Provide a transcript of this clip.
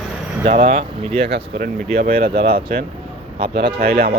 যারা মিডিয়া কাজ করেন, মিডিয়া ভাইয়েরা যারা আছেন, আপনারা চাইলে আমাদের।